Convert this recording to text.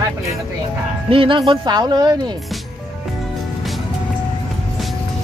ได้ไปเลยนะตัวเองค่ะ นี่นั่งบนเสาเลยนี่